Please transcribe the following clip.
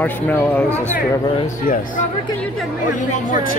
Marshmallows and strawberries, yes. Robert, can you take me a picture?